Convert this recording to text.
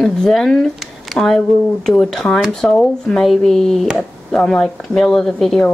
Then I will do a time solve, maybe I'm like middle of the video.